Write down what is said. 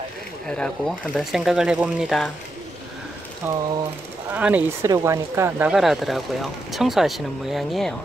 라고 한번 생각을 해봅니다. 안에 있으려고 하니까 나가라 하더라고요. 청소하시는 모양이에요.